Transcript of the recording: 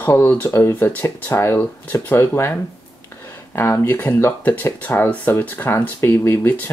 Hold over TecTile to program. You can lock the TecTile so it can't be rewritten.